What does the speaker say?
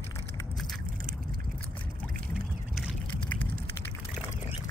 (no speech)